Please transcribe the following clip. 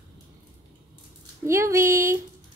Yuvi.